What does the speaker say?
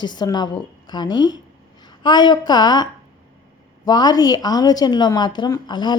ఆలోచిస్తున్నావు, కానీ ఆ యొక్క వారి ఆలోచనలో మాత్రం అలా.